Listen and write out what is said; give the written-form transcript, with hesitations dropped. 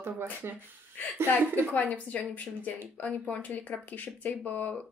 To właśnie. Tak, dokładnie, w sensie oni przewidzieli. Oni połączyli kropki szybciej, bo